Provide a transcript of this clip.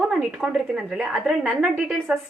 ನಾನು ಇಟ್ಕೊಂಡಿರ್ತೀನಿ. ಅದರಲ್ಲಿ ನನ್ನ ಡೀಟೇಲ್ಸ್.